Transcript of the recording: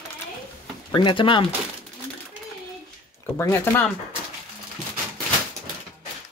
Bring that to Mom. Go bring that to Mom.